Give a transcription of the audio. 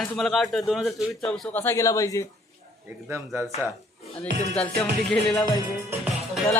आणि तुम्हाला काय वाटतं, 2024चा उत्सव कसा गेला पाहिजे? एकदम जलसा. आणि एकदम जलशामध्ये गेलेला पाहिजे. चला.